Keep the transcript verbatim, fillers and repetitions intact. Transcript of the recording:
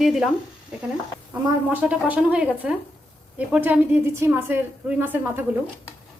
দিয়ে দিলাম। এখানে আমার মশলাটা কষানো হয়ে গেছে। এ পর্যায়ে আমি দিয়ে দিচ্ছি মাছের রুই মাছের মাথাগুলো।